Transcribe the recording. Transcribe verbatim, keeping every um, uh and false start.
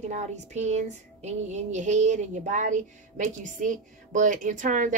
All these pins in, in your head and your body, make you sick. But in turn,